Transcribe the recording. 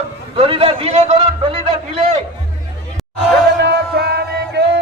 দড়িটা ঢিলে করুন, দড়িটা ঢিলে। জগন্নাথ স্বামীকে।